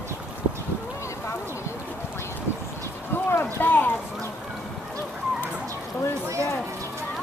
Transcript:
You're a bad Blue.